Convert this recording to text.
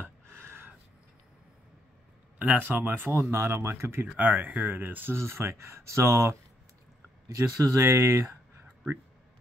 That's on my phone, not on my computer. All right, here it is. This is funny. So, just as a